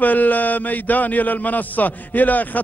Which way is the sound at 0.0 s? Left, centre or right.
Left.